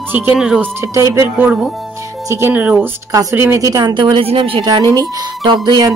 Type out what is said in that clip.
Chicken roasted টাইপের করব, chicken roast. Kasuri মেথিটা আনতে বলেছিলাম, সেটা আনিনি, টক দই।